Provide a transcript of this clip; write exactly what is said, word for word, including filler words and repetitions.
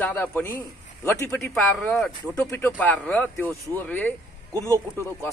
जाँदा पनि लटीपटी पारेर ढोटोपिटो पारेर त्यो स्वरले कुम्लो कुटुरो।